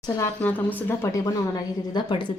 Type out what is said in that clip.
चला, आपण आता मस्त धपाटे बनवणार आहे. तिथे धपाट्याचं.